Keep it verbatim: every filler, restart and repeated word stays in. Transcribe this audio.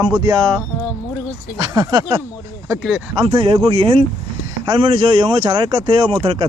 캄보디아. 어, 모르겠어요. 그거는 모르겠어요. 그래. 아무튼 외국인. 할머니 저 영어 잘할 것 같아요? 못할 것?